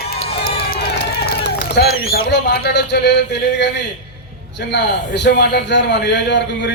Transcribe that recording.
Sir, ఈ సభలో మాట్లాడొచ్చో లేదో తెలియదు కానీ చిన్న విషయం మాట్లాడుతారు మా నియోజకవర్గం గురించి.